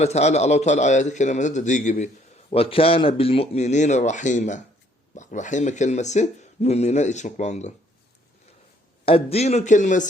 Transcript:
Teala, Allah Teala ayeti kerimede dediği gibi ve kâne bil mu'minîne rahîme. Bak, rahime kelimesi müminler için kullanıldı. Eddinu kelimesi.